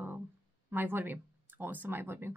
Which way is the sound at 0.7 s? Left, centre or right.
Right.